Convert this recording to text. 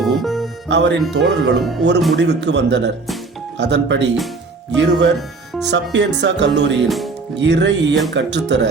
அவரின் தோழர்களும் ஒரு முடிவுக்கு வந்தனர். அதன்படி இருவர் சப்பியன்சா கல்லூரியில் இறையியல் கற்றுத்தர